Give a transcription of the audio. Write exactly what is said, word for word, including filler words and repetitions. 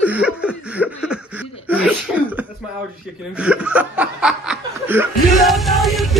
That's my allergies kicking in. You don't know you.